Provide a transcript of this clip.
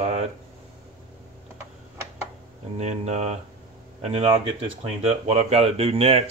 And then I'll get this cleaned up. What I've got to do next.